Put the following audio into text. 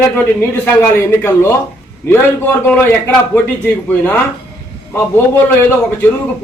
నీటి సంఘాల ఎన్నికల్లో నియోజకవర్గంలో ఎక్కడా పోటీ చేయకపోయినా మా బోగోల్లో ఏదో ఒక చెరువుకు